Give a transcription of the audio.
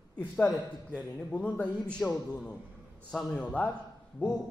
İftar ettiklerini, bunun da iyi bir şey olduğunu sanıyorlar. Bu